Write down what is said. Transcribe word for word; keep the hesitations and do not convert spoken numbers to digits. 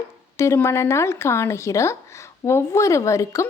திருமண நாள் காணுகிற ஒவ்வொருவருக்கும்.